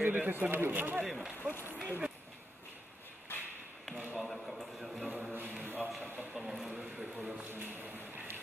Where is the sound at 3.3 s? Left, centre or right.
Left.